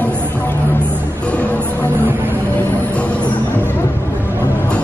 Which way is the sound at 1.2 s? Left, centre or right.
Centre.